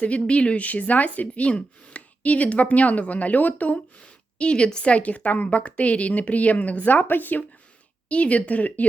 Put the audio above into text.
Це відбілюючий засіб, він і від вапняного нальоту, і від всяких там бактерій, неприємних запахів, і від